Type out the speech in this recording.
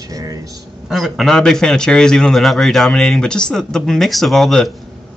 Cherries. I'm not a big fan of cherries, even though they're not very dominating, but just the mix of all the